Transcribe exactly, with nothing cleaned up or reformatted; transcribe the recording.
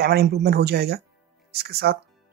Camera improvement हो जाएगा इसके साथ।